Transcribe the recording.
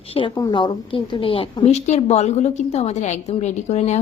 সেরকম নরম কিন্তু নেই এখন। মিষ্টির বলগুলো কিন্তু আমাদের একদম রেডি করে নেওয়া।